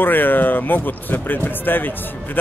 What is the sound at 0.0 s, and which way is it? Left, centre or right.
Speech, left.